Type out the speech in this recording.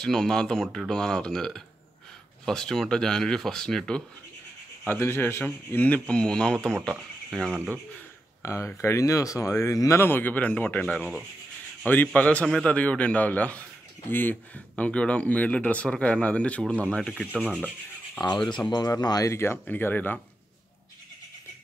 ഒന്നാമത്തെ മുട്ട ഇട്ടെന്നാണ് അറിഞ്ഞത്. ഫസ്റ്റ് മുട്ട ജാനുവരി 1 ഇട്ടു. അതിനുശേഷം ഇന്നിപ്പം മൂന്നാമത്തെ മുട്ട ഞാൻ കണ്ടു. കഴിഞ്ഞ ദിവസം, അതായത് ഇന്നലെ നോക്കിയപ്പോൾ 2 മുട്ട ഉണ്ടായിരുന്നുള്ളൂ. അവർ ഈ പകൽ സമയത്ത് അധികം ഇവിടെ ഉണ്ടാവില്ല. ഈ നമുക്കിവിടെ മേളിൽ ഡ്രസ് വർക്ക് കാരണം അതിന്റെ ചൂട് നന്നായിട്ട് കിട്ടുന്നുണ്ട്. ആ ഒരു സംഭവം കാരണം ആയിരിക്കാം, എനിക്കറിയില്ല.